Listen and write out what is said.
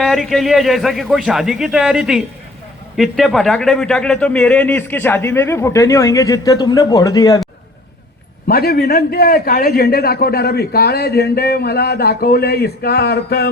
तैयारी के लिए जैसा कि कोई शादी की तैयारी थी। इतने फटाकड़े बिटाकड़े तो मेरे नहीं इसकी शादी में भी फुटे नहीं होंगे जितने तुमने फोड़ दिया। माझी विनंती आहे, काळे झेंडे दाखवणारा बी, काळे झेंडे मला दाखवले, इसका अर्थ.